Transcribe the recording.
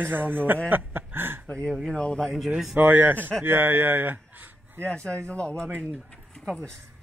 Along the way, but you know all about injuries. Oh yes, yeah. Yeah, so there's a lot of, I mean, probably.